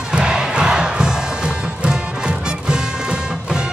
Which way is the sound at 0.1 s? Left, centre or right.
Centre.